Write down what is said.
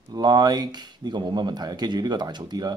Like 呢個冇乜問題啊，記住呢個大草啲啦。